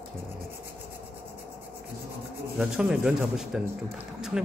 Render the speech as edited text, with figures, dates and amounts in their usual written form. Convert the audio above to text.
난 처음에 면 잡으실 때는 좀 팍팍 쳐내.